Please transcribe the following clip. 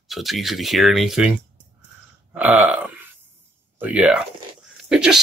So it's easy to hear anything. But yeah, it just